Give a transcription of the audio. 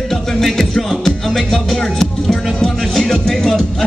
It up and make it strong. I make my words burn up on a sheet of paper. I